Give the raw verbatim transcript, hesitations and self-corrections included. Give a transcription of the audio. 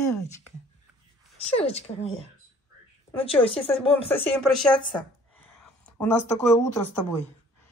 Шевочка, Шевочка моя. Ну что, все будем со всеми прощаться? У нас такое утро с тобой.